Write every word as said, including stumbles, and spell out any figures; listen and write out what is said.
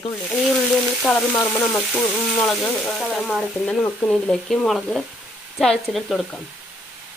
ഈ ഉള്ളി ഒന്ന് കളർ മാറുമ്പോൾ നമുക്ക് മുളക് കളർ മാറിയിട്ടുണ്ടെങ്കിൽ നമുക്ക് ഇതിലേക്ക് മുളക് ചതച്ചിട്ട് കൊടുക്കാം.